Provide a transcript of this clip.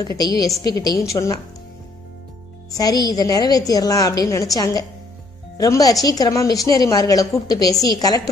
கிட்டையும் எஸ்பி கிட்டையும் சொன்னான். சரி, இதை நிறைவேற்றிடலாம் அப்படின்னு நினைச்சாங்க. ரொம்ப சீக்கிரமா மிஷினரிமார்களை கூப்பிட்டு பேசி கலெக்டர்.